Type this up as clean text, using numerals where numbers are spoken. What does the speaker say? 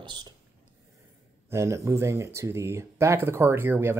Then moving to the back of the card here, we have